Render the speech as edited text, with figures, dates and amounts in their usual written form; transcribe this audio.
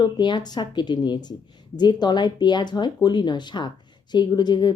পেঁয়াজ শাক কেটে নিয়েছি, যে তলায় পেঁয়াজ হয়, কলি নয় শাক, সেইগুলো যে।